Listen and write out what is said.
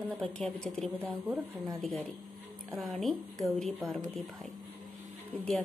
പ്രഖ്യാപിച്ച തിരുവിതാംകൂർ ഭരണാധികാരി റാണി ഗൗരി പാർവതി ഭായ്.